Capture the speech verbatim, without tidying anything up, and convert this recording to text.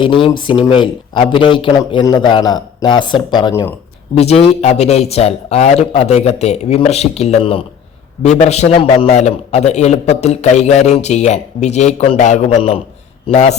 ഇനിയും സിനിമയിൽ അഭിനയിക്കണം എന്നതാണ്, നാസർ പറഞ്ഞു. വിജയ് അഭിനയിച്ചാൽ ആരും അദ്ദേഹത്തെ വിമർശിക്കില്ലെന്നും വിമർശനം വന്നാലും അത് എളുപ്പത്തിൽ കൈകാര്യം ചെയ്യാൻ വിജയ്ക്കൊണ്ടാകുമെന്നും നാസർ.